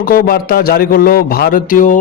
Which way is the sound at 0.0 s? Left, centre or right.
Left.